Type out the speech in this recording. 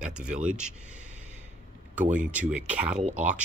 At the village, going to a cattle auction.